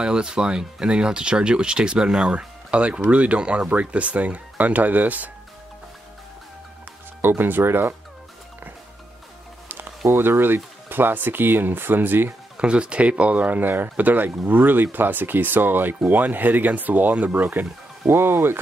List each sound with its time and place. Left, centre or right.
0.0 s speech: centre
7.2 s speech: right
9.7 s speech: right
12.5 s speech: centre
17.5 s speech: right